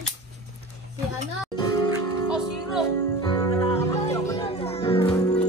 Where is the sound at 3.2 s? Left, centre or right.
Centre.